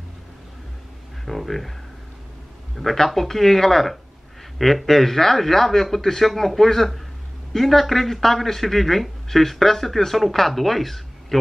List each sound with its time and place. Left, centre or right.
1.2 s speech: centre
2.8 s speech: centre